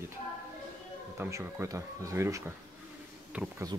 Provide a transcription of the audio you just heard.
А там еще какая-то зверюшка, трубка зуб.